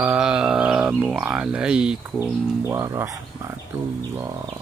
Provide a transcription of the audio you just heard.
Assalamualaikum warahmatullahi.